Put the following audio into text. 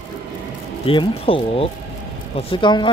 脸谱，我是刚刚。